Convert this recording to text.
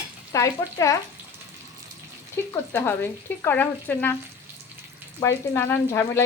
ট্রাইপডটা ঠিক করতে হবে, ঠিক করা হচ্ছে না, বাড়িতে নানান ঝামেলা।